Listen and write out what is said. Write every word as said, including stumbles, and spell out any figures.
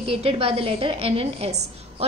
Indicated by the letter N N S. और।